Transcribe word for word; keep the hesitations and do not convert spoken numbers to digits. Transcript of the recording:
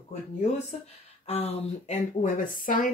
Good news. Um, and whoever signed.